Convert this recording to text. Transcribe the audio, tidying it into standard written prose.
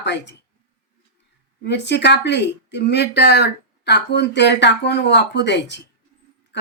कापायची. मिरची कापली ती मीठ टाकून, तेल टाकून वाफू द्यायची.